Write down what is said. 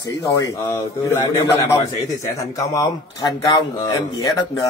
Sĩ thôi. Tương lai nếu mà làm họa sĩ thì sẽ thành công không? Thành công. Em vẽ đất nền.